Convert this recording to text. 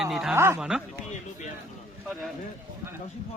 အနေထားမျိုးပါနော်။